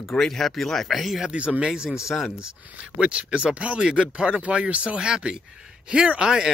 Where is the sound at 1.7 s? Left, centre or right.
Centre.